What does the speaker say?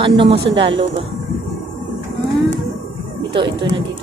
Ano mga sundalo ba? Ito na dito.